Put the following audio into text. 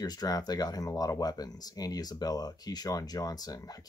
Year's draft, they got him a lot of weapons. Andy Isabella, Keyshawn Johnson,